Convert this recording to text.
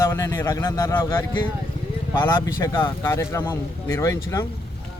రఘునందన్ రావు గారికి పాలాభిషేక కార్యక్రమం నిర్వహించినాం.